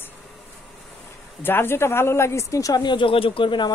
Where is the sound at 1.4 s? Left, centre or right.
Left.